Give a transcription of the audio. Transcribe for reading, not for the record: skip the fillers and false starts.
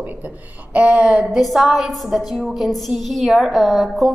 The sites that you can see here.